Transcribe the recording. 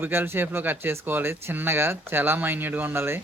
Cubical షేప్లో cut చేసుకోవాలి, చిన్నగా, చాలా మైన్యూట్గా ఉండాలి.